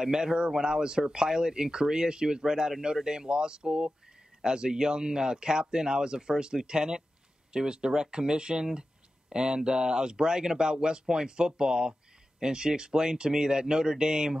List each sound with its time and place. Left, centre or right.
0.0 s speech: right